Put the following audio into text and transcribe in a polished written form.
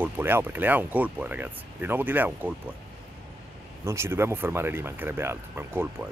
Colpo Leao, perché Leao è un colpo, ragazzi. Il rinnovo di Leao è un colpo, Non ci dobbiamo fermare lì, mancherebbe altro, ma è un colpo,